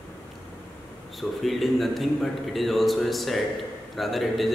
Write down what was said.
So field is nothing but it is also a set, rather it is